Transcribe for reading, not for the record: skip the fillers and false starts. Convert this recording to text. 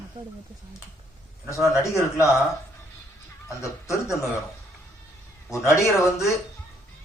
என்ன சொன்னால், நடிகருக்கெல்லாம் அந்த பெருந்தன்மை வேணும். ஒரு நடிகரை வந்து.